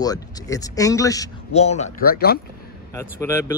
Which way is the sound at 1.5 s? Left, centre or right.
Left.